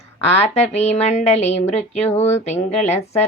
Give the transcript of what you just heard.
ఆతపీ మండలీ మృత్యుః Pingala.